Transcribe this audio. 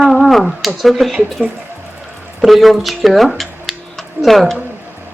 Ага, оце то хитрі прийомчики, да? Так.